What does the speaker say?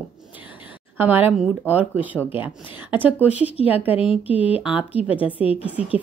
हमारा मूड और खुश हो गया। अच्छा, कोशिश किया करें कि आपकी वजह से किसी के।